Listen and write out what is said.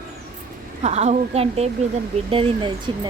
ఆవు కంటే దాని బిడ్డ తిన్నది చిన్న.